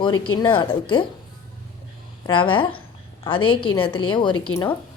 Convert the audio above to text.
ஒரு கிண்ணம் அளவுக்கு ரவை, அதே கிண்ணத்துலேயே ஒரு கிண்ணம்.